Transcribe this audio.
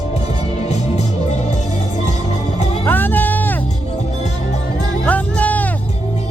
안해! 없네!